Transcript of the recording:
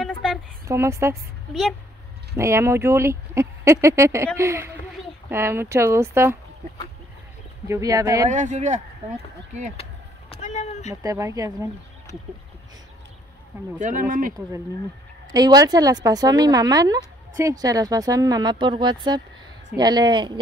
Buenas tardes. ¿Cómo estás? Bien. Me llamo Yuli. Yo me llamo Lluvia. Ah, mucho gusto. Lluvia, ven. No te vayas, Lluvia. Estamos aquí. Hola, mamá. No te vayas, ven. Me gustó las fotos del niño. E igual se las pasó a mi mamá, ¿no? Sí. Se las pasó a mi mamá por WhatsApp. Sí. Ya le.